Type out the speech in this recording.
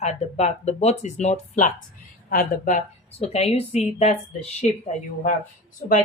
at the back. The butt is not flat at the back. So can you see that's the shape that you have? So by